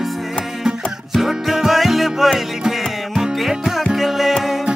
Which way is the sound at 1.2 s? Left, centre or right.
Centre.